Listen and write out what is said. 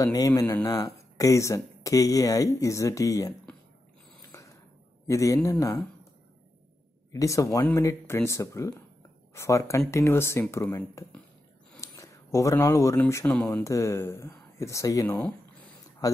Name என்னென்னா kaizen, KAIZEN. இது என்னென்னா, it is a 1 minute principle for continuous improvement. ஒவ்வொரு நாளும் ஒரு நிமிஷம் நம்ம வந்து இதை செய்யணும். அது.